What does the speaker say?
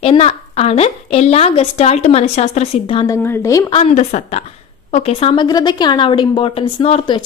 എന്ന ആണ് എല്ലാ ഗസ്റ്റാൾട്ട് മനഃശാസ്ത്ര സിദ്ധാന്തങ്ങളുടെയും അന്തസത്ത. ഓക്കെ, സമഗ്രതയ്ക്കാണ് അവിടെ ഇമ്പോർട്ടൻസ് എന്ന് ഓർത്തു.